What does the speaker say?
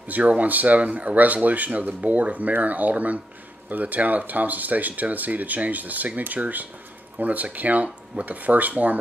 017, a resolution of the Board of Mayor and Aldermen of the town of Thompson Station, Tennessee, to change the signatures on its account with the First Farmer.